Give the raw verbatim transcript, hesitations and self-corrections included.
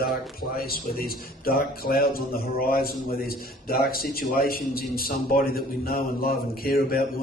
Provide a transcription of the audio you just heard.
Dark place, where there's dark clouds on the horizon, where there's dark situations in somebody that we know and love and care about. We